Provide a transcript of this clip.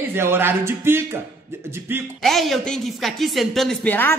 É horário de pica. De pico. É, e eu tenho que ficar aqui sentando esperado?